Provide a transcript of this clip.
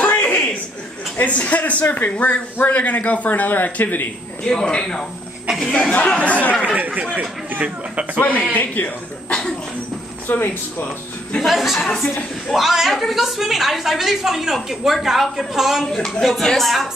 Freeze! Instead of surfing, where they're gonna go for another activity? Volcano. Swimming, thank you. Swimming's close. Well, after we go swimming, I really just want to, you know, work out, get pumped, get some laps.